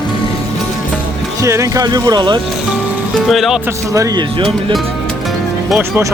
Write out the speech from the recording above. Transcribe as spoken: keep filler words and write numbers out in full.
Şehrin kalbi buralar. Böyle at hırsızları geziyor. Millet boş boş.